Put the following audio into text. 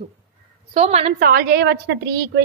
So మనం solve చేయవలసిన three equation.